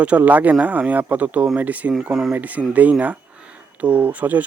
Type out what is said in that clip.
লাগে না, আমি আপাতত কোনো মেডিসিন দেই না। তো সচরাচর।